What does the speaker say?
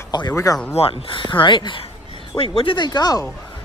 Oh yeah, we're going to run, right? Wait, where did they go?